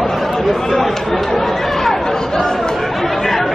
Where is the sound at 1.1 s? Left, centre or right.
Centre.